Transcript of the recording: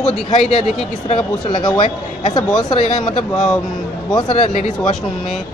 को दिखाई दिया, देखिए किस तरह का पोस्टर लगा हुआ है। ऐसा बहुत सारा जगह है, मतलब बहुत सारे लेडीज़ वॉशरूम में।